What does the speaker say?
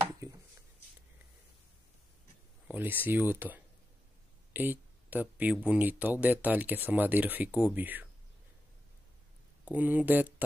Olha esse outro. Eita, pio bonito. Olha o detalhe que essa madeira ficou, bicho. Com um detalhe.